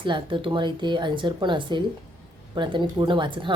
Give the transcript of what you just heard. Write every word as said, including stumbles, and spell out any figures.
तर तुम्हाला इथे आन्सर पण असेल, पण आता मी पूर्ण वाचत. हां.